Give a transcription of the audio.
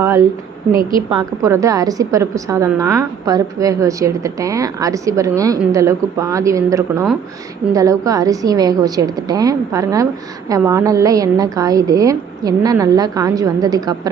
All இன்றைக்கி பார்க்க போகிறது அரிசி பருப்பு சாதம் தான். பருப்பு வேக வச்சு எடுத்துட்டேன். அரிசி பாருங்கள், இந்த அளவுக்கு பாதி வெந்திருக்கணும். இந்த அளவுக்கு அரிசியும் வேக வச்சு எடுத்துட்டேன். பாருங்கள், வாணலில் எண்ணெய் காயுது. எண்ணெய் நல்லா காஞ்சி வந்ததுக்கப்புறம்.